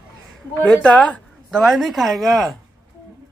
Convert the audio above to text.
बेटा दवाई नहीं खाएगा?